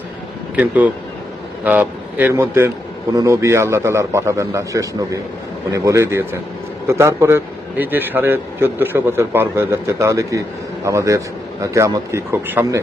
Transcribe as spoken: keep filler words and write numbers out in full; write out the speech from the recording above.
কিন্তু এর মধ্যে কোনো নবী আল্লাহ তাআলা আর পাঠাবেন না, শেষ নবী উনি বলেই দিয়েছেন। তো তারপরে এই যে সাড়ে চোদ্দশো বছর পার হয়ে যাচ্ছে, তাহলে কি আমাদের কিয়ামত কি খুব সামনে?